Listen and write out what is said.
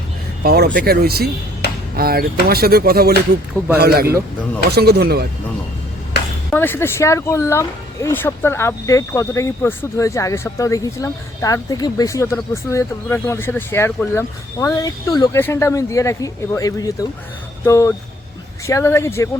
পাওয়ার অপেক্ষায় রয়েছি। আর তোমার সাথে কথা বলে খুব খুব ভালো লাগলো। ধন্যবাদ। অসংখ্য ধন্যবাদ। ধন্যবাদ। তোমাদের সাথে শেয়ার করলাম এই সপ্তাহের আপডেট কতটা কি প্রস্তুত হয়েছে। আগের সপ্তাহ দেখিয়েছিলাম, তার থেকে বেশি যতটা প্রস্তুত হয়েছে ততটা তোমাদের সাথে শেয়ার করলাম। তোমাদের একটু লোকেশনটা আমি দিয়ে রাখি এবং এই ভিডিওতেও। তো শিয়ালদা থেকে যে কোনো।